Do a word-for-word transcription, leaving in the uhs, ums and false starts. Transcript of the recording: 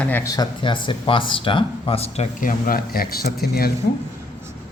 এখানে একসাথে আছে পাঁচটা, পাঁচটাকে আমরা একসাথে নিয়ে আসবো।